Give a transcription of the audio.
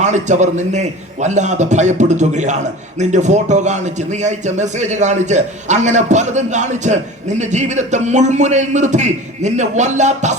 കാണിച്ചവർ നിന്നെ വല്ലാതെ ഭയപ്പെടുത്തുകയാണ്. നിന്റെ ഫോട്ടോ കാണിച്ച്, നീ അയച്ച മെസ്സേജ് കാണിച്ച്, അങ്ങനെ പലതും കാണിച്ച് നിന്റെ ജീവിതത്തെ മുൾമുനയിൽ നിർത്തി നിന്നെ വല്ലാത്ത.